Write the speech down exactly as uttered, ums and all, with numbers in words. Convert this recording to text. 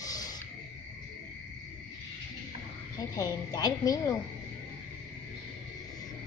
Thấy thèm chảy nước miếng luôn.